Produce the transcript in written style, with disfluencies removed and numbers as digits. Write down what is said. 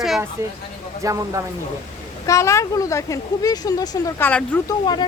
আছে, যেমন দামে নিবেন। কালারগুলো দেখেন, খুবই সুন্দর সুন্দর কালার, দ্রুত অর্ডার।